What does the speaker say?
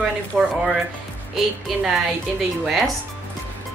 24 or 8 in the US.